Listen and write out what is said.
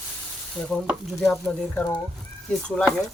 এখন যদি আপনাদের কারো কিছু লাগে।